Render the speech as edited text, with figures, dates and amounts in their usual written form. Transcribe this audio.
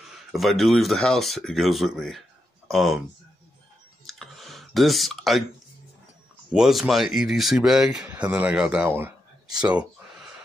If I do leave the house, it goes with me. This was my EDC bag, and then I got that one. So.